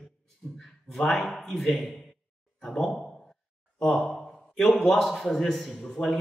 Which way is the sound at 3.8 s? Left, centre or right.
Centre.